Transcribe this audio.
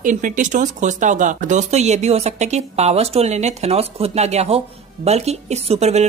Infinity stones खोजता होगा। और दोस्तों ये भी हो सकता है कि पावर स्टोन लेने थैनोस खुद ना गया हो, बल्कि इस सुपर विलेन।